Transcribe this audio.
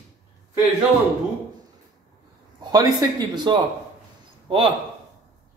Feijão andu. Olha isso aqui, pessoal. Ó.